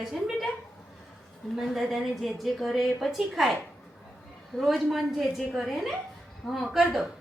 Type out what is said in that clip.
છે ને બેટા, હનુમાન દાદાને જે જે કરે પછી ખાય. રોજ મન જે જે કરે ને. હા, કર દો.